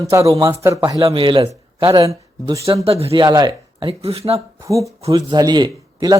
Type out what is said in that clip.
Romance तर पाहायला मिळेलच, कारण दुष्यंत घरी आलाय आणि कृष्णा खूप खुश झालीये. तिला.